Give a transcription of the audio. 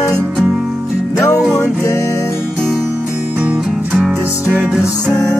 No one dared disturb the sound.